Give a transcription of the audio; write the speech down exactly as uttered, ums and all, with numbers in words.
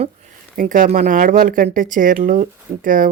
ఇంకా మన ఆడవాళ్ళకంటే చీరలు ఇంకా.